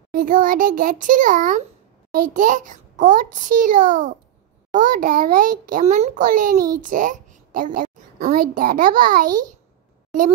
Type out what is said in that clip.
বিজয়ওয়াড়া গেছিলাম, এতে কোট ছিল। ও ড্রাইভার কেমন করে নিয়েছে। আমার দাদা ভাই।